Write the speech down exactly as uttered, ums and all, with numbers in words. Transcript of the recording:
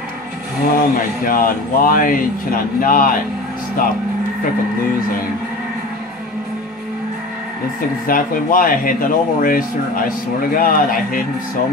Oh my god, why can I not stop frickin' losing? This is exactly why I hate that oval racer. I swear to god, I hate him so